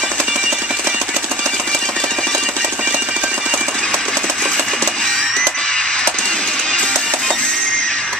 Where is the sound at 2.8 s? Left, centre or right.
Right.